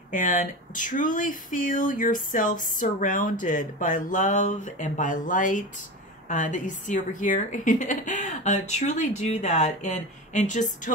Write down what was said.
And truly feel yourself surrounded by love and by light that you see over here. Truly do that and just